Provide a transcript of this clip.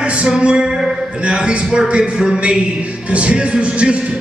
Somewhere, and now he's working for me, 'cause his was just